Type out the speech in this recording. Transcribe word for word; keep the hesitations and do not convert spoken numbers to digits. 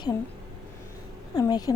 আমি এখানে।